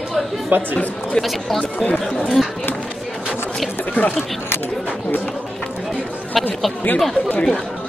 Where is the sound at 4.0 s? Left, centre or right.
Left.